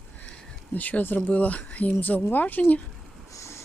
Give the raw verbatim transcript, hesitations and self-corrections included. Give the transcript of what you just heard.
На що я зробила їм зауваження.